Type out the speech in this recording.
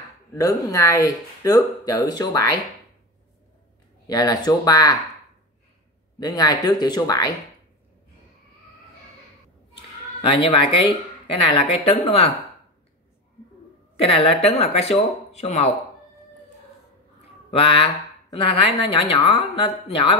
đứng ngay trước chữ số 7. Vậy là số 3 đứng ngay trước chữ số 7. Như vậy cái này là cái trứng đúng không? Cái này là trứng, là cái số 1. Và chúng ta thấy nó nhỏ nhỏ, nó nhỏ.